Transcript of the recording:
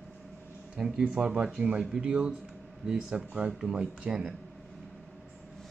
Thank you for watching my videos. Please subscribe to my channel.